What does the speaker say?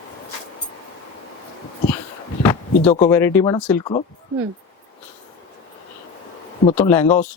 ఇది ఒక variety madam silk లో. మొత్తం లెహంగా.